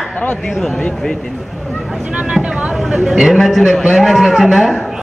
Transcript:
ఏం నచ్చింది? క్లైమాక్స్ నచ్చిందా?